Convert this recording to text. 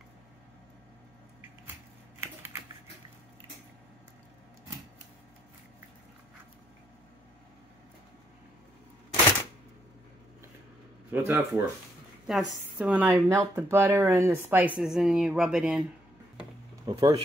So what's that for? That's when I melt the butter and the spices and you rub it in. Well, first